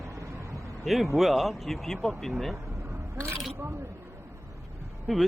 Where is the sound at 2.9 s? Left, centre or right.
Right.